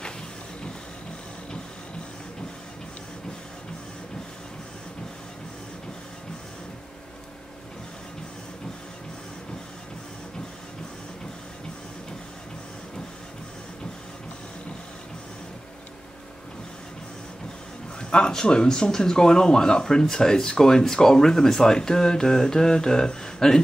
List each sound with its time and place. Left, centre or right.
18.1 s speech: centre